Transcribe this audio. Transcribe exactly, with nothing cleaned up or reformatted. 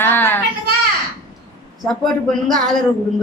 Support பண்ணுங்க, ஆதரவு கொடுங்க.